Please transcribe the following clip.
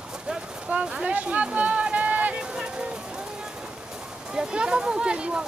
Pas flashy. Il y a que la maman qui est noire.